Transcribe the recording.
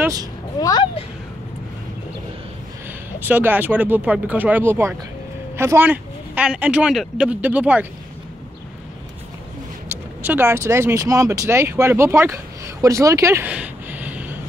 What? So guys, we're at the Blue Park because we're at the Blue Park. Have fun and enjoy the Blue Park. So guys, today's me, mom, but today we're at the Blue Park with this little kid.